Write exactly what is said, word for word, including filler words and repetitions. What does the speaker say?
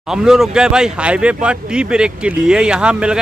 हम लोग रुक गए भाई हाईवे पर टी ब्रेक के लिए। यहाँ मिल गए।